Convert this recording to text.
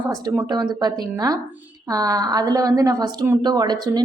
First முட்டை வந்து பார்த்திங்கன்னா அதில் வந்து நான் ஃபஸ்ட்டு முட்டை உடச்சோன்னே.